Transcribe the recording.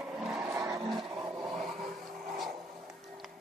(no speech)